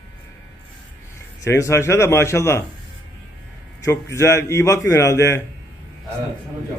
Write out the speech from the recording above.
Senin saçlar da maşallah. Çok güzel, iyi bakıyorsun herhalde. Evet hocam.